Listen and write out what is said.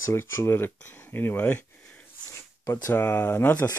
Electrolytic anyway. But another